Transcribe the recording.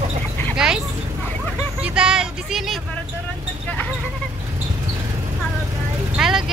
Guys, kita di sini. Halo guys. Halo.